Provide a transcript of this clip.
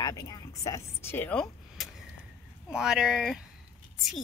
Having access to water, tea.